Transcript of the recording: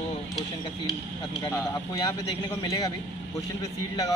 Question का seal खत्म करना था, आपको यहाँ पे देखने को मिलेगा भी, क्वेश्चन पे सील लगा।